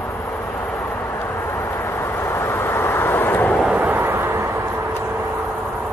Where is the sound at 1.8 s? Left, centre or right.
Left.